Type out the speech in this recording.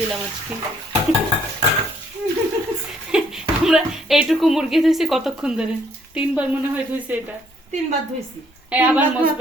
দিলাম আজকে। আমরা এইটুকু মুরগি ধুইছি কতক্ষণ ধরে? তিনবার মনে হয় ধুইছে এটা। তিনবার ধুইছি। এই আবার।